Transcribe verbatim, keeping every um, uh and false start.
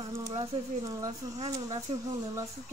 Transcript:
หนึ่งร้อยสิบสี่หนึ่งร้อยสิบห้าหนึ่งร้อยสิบหกหนึ่งร้อยสิบ